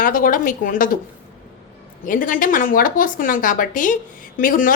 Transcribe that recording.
బాధ కూడా మీకు ఉండదు. ఎందుకంటే మనం వడపోసుకున్నాం కాబట్టి మీకు.